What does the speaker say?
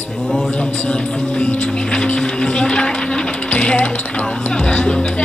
More than time for me to make you leave. Can't come.